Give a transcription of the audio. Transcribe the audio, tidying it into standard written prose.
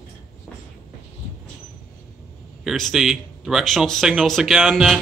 Here's the directional signals again.